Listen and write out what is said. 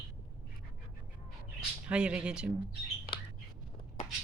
Hayır Egeciğim.